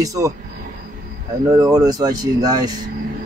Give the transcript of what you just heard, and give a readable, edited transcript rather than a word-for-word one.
So I know you're always watching, guys.